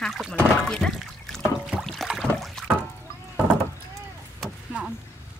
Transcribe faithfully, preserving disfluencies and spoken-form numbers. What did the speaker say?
ហាទុកម្ល៉េះទៀតណាមក។